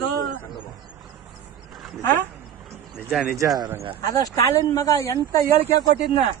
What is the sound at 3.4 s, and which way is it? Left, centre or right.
Speech, right.